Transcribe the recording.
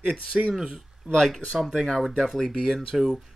It seems like something I would definitely be into.